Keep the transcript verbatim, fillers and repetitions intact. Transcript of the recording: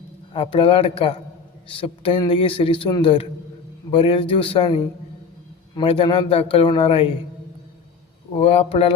आपला लाडका सप्तहिंद केसरी सुंदर बऱ्याच दिवसांनी मैदानात दाखल होणार आहे व आपला.